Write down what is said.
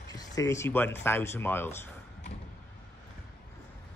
Just 31,000 miles.